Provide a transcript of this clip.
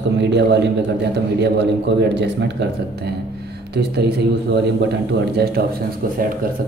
को media volume पे करते हैं तो मीडिया वॉल्यूम को भी एडजस्टमेंट कर सकते हैं। तो इस तरीके से use volume button to adjust options को सेट कर सकते।